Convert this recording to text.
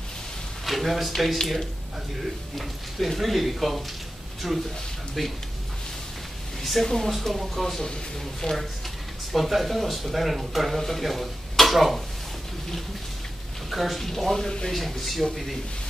So we have a space here, and the space really becomes true and big. The second most common cause of pneumothorax, I'm talking about spontaneous pneumothorax, I'm not talking about trauma, occurs in older patients with COPD.